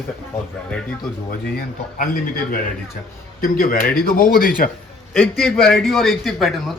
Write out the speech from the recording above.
Variety તો જોવા જઈએ ને તો અનલિમિટેડ વેરાયટી છે, કેમ કે વેરાયટી તો બહુ બધી છે, એકથી એક વેરાયટી ઓર એકથી એક પેટર્ન.